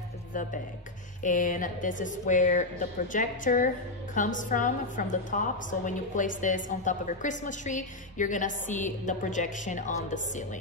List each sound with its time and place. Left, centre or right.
0.3 s a woman's voice: left